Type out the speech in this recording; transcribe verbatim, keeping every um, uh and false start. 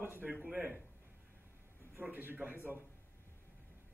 할아버지 될 꿈에 부풀어 계실까 해서.